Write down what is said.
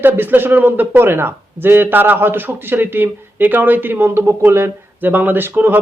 এটা বিশ্লেষণের মধ্যে পড়ে না যে তারা হয়তো শক্তিশালী টিম, এ কারণেই তিনি মন্তব্য করলেন যে বাংলাদেশ কোনোভাবে।